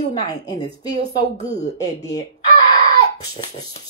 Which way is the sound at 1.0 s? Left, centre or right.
Left.